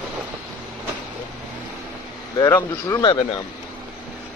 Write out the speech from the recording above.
Behram düşürme beni ama.